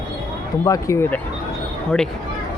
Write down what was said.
ತುಂಬ ಕ್ಯೂ ಇದೆ ನೋಡಿ.